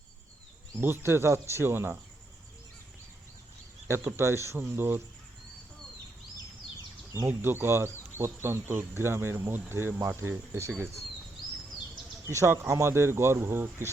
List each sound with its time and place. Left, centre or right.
0.8 s speech: right
3.8 s speech: right
7.3 s speech: right
12.3 s speech: right